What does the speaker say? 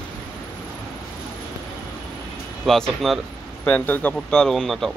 Plus আপনার প্যান্টের কাপড়টা আর ওড়নাটা।